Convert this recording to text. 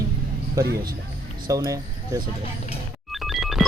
કરીએ છીએ. સૌને જય શ્રી કૃષ્ણ.